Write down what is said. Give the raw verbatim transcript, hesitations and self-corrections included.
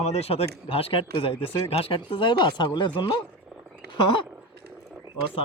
আমাদের সাথে ঘাস কাটতে যাইতেছে। ঘাস কাটতে যাইবা ছাগলের জন্য? হ্যাঁ? ও।